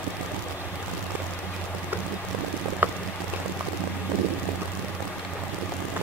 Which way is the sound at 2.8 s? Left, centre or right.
Right.